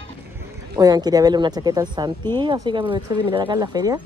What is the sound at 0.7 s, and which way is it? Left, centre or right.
Speech, centre.